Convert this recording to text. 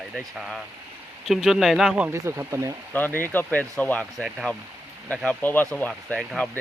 ได้ช้า ชุมชนไหนน่าห่วงที่สุดครับตอนนี้ ตอนนี้ก็เป็นสว่างแสงธรรมนะครับ เพราะว่าสว่างแสงธรรม